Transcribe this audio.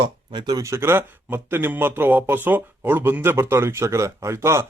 ಆಯ್ತಾ ವೀಕ್ಷಕರೇ? ಮತ್ತೆ ನಿಮ್ಮ ಹತ್ರ ವಾಪಸ್ಸು ಅವಳು ಬಂದೇ ಬರ್ತಾಳೆ ವೀಕ್ಷಕರೇ, ಆಯ್ತಾ?